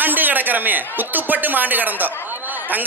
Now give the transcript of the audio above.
மாண்டு கிடக்கிறமே, குத்துப்பட்டு மாண்டு கிடந்தோம். தங்க.